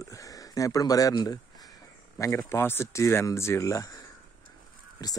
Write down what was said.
ഞാൻ എപ്പോഴും പറയാറുണ്ട്, ഭയങ്കര പോസിറ്റീവ് എനർജിയുള്ള ഒരു സ്ഥലം.